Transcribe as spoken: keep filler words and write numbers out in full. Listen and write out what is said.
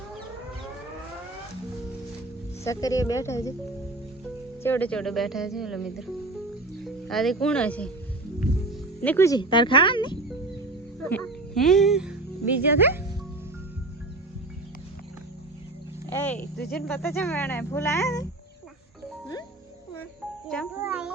સકરીએ બેઠા છે, ચેવડે ચેવડે બેઠા છે. એટલે મિત્રો, આજે કોણ હશે? નિકુજી, તાર ખાવાનું ને? હે, બીજા છે. એ તુજે પતા છે, વેણે ફૂલ આયા છે? હમ, ચમ?